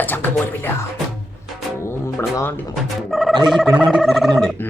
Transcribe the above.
ചങ്ക് പോലുമില്ല. ഓം പിണങ്ങാണ്ടി നമഃ. അല്ല, ഈ പിണങ്ങാണ്ടി പൂജിക്കുന്നുണ്ടേ.